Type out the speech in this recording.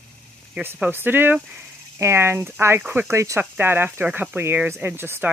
you're supposed to do. And I quickly chucked that after a couple years and just started.